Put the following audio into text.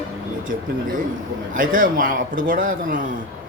మీరు చెప్పింది. అయితే అప్పుడు కూడా అతను.